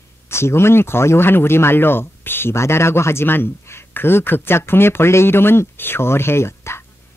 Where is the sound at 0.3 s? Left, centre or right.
Left.